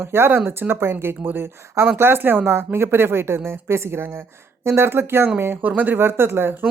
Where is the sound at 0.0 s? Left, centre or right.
Right.